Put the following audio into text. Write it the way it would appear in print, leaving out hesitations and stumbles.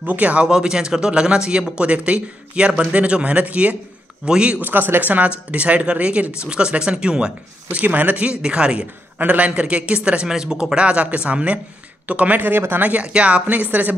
Book के हाव भाव भी चेंज कर दो, लगना चाहिए बुक को देखते ही कि यार बंदे ने जो मेहनत की है वही उसका सिलेक्शन आज डिसाइड कर रही है कि उसका सिलेक्शन क्यों हुआ है, उसकी मेहनत ही दिखा रही है। अंडरलाइन करके किस तरह से मैंने इस बुक को पढ़ा आज आपके सामने। तो कमेंट करके बताना कि क्या आपने इस तरह से।